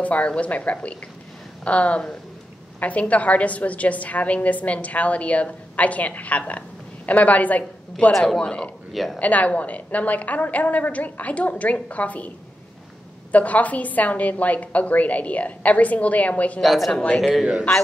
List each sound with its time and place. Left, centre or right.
0.0 s a woman's voice: left
8.4 s a woman's voice: left
8.9 s speech: centre
9.2 s a woman's voice: left
13.3 s a woman's voice: left
16.6 s speech: centre